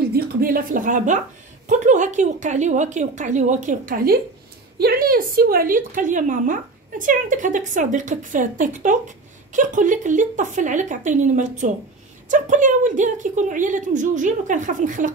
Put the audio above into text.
ولدي قبيلة في الغابة، قلت له ها كيوقع لي وها كيوقع لي وها كيوقع لي. يعني السي وليد قال لي ماما انت عندك هذاك صديقك في تيك توك كيقول لك اللي طفل عليك عطيني نمرتو. تنقول لها ولدي راه كيكونوا عيالات مجوجين وكنخاف نخلق.